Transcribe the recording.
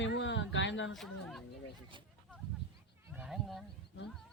ఏమో గాయం దానట్టు. గాయం కాదు.